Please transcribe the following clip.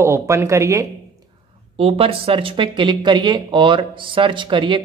Open करिए, ऊपर search पे क्लिक करिए और सर्च करिए।